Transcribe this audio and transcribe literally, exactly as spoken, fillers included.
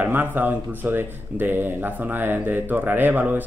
Almarza o incluso de, de la zona de, de Torre Arévalo.